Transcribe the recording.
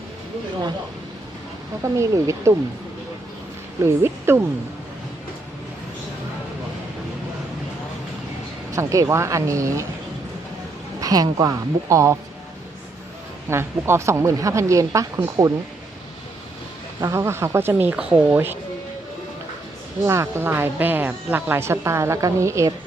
นะแล้วก็มีหลุยส์วิตตุ่มหลุยส์วิตตุ่ม สังเกตว่าอันนี้แพงกว่า Book Off นะ Book Off 25,000 เยนปะคุ้นๆ แล้วเขาก็จะมีโค้ชหลากหลายแบบหลากหลายสไตล์ แล้วก็นี่ F